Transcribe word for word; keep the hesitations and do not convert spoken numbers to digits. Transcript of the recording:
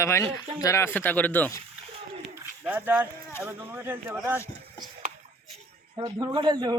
ভাই যারা আছে তা করে দাও। দাঁড় দাঁড়, এবার দোনোকে ঠেলতে হবে, দাঁড়। এবার দোনোকে ঠেলতে হবে।